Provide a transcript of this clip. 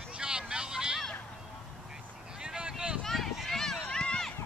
Good job, Melanie. Get on goal, Steph. Get on goal.